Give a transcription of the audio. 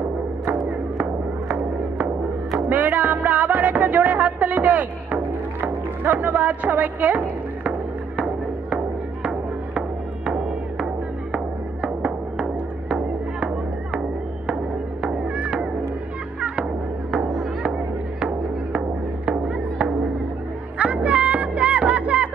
মেয়েরা আমরা আবার একটা জোরে হাততালি দেই। ধন্যবাদ সবাইকে।